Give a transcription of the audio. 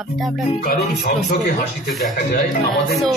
আমরা কারণ ঝকঝকে হাসিতে দেখা যায় আমাদের। সো।